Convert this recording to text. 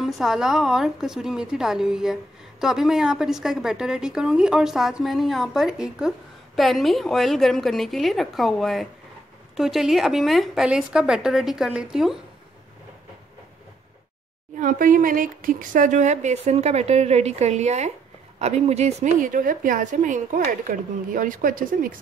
मसाला और कसूरी मेथी डाली हुई है। तो अभी मैं यहाँ पर इसका एक बैटर रेडी करूँगी और साथ मैंने यहाँ पर एक पैन में ऑयल गर्म करने के लिए रखा हुआ है। तो चलिए अभी मैं पहले इसका बैटर रेडी कर लेती हूँ। यहाँ पर ही मैंने एक थिक सा जो है बेसन का बैटर रेडी कर लिया है। अभी मुझे इसमें ये जो है प्याज है मैं इनको ऐड कर दूँगी और इसको अच्छे से मिक्स।